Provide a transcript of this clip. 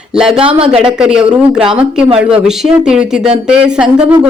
ಲಗಾಮ ಗಡಕರಿ ಅವರು ಗ್ರಾಮಕ್ಕೆ ಮರಳುವ ವಿಷಯ ತಿಳಿಯುತ್ತಿದ್ದಂತೆ ಸಂಗಮ.